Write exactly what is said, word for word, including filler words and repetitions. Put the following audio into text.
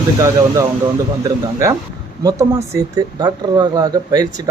இதுக்காக வந்து அவங்க வந்து வந்திருந்தாங்க. மொத்தமாக சேர்த்து டாக்டர்களாக பயிற்சி.